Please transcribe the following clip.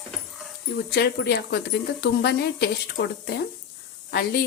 ಈ ಹುಚ್ಚೆಳ್ಳು ಪುಡಿ ಹಾಕೋದ್ರಿಂದ ತುಂಬಾ ಟೇಸ್ಟ್ ಕೊಡುತ್ತೆ. ಹಳ್ಳಿ.